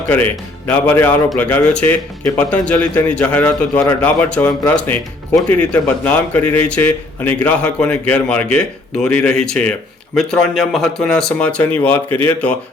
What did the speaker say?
કરે. ડાબરે આરોપ લગાવ્યો છે કે પતંજલિ તેની જાહેરાતો દ્વારા ડાબર ચ્યવનપ્રાશને ખોટી રીતે બદનામ કરી રહી છે અને ગ્રાહકોને ગેરમાર્ગે દોરી રહી છે. મિત્રો, અન્ય મહત્વના સમાચારની વાત કરીએ તો